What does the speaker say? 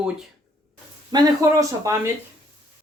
У мене хороша пам'ять.